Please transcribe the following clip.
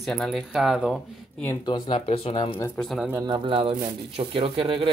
Se han alejado y entonces las personas me han hablado y me han dicho, quiero que regreses.